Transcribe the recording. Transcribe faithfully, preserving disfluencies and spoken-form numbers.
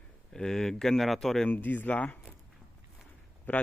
Generatorem diesla. W razie